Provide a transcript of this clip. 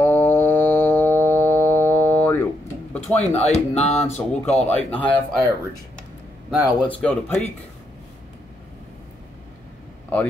Audio. Between 8 and 9, so we'll call it 8.5 average. Now let's go to peak. Audio.